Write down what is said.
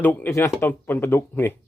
ดุกนี่นะ ต้มป่นปลาดุกนี่